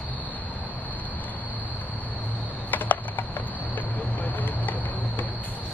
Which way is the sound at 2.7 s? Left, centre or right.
Left.